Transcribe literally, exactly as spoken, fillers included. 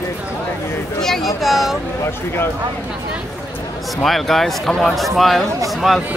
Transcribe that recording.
Here you go. Watch we go. Smile, guys. Come on, smile. Smile for